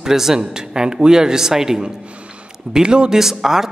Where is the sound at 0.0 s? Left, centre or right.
Centre.